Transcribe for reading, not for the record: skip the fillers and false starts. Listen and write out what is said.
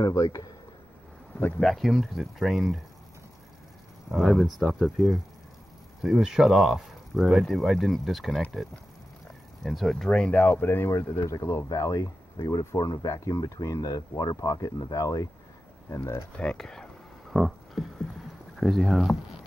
Of like vacuumed because it drained. Might have been stopped up here. So it was shut off, right? But I didn't disconnect it, and so it drained out. But anywhere that there's like a little valley, like it would have formed a vacuum between the water pocket and the valley and the tank. Huh. Crazy how.